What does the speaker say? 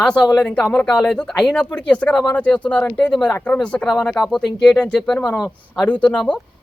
Pass అవ్వలేదు, ఇంకా అమలు కాలేదు. అయినప్పటికీ ఇసుక రవాణా చేస్తున్నారంటే ఇది మరి అక్రమ ఇసుక రవాణా కాకపోతే ఇంకేటని చెప్పని మనం అడుగుతున్నాము.